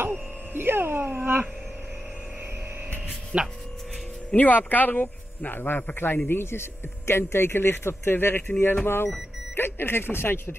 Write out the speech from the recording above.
Ja. Nou, een nieuwe APK erop. Nou, er waren een paar kleine dingetjes. Het kentekenlicht, dat werkte niet helemaal. Kijk, en dan geeft hij een seintje dat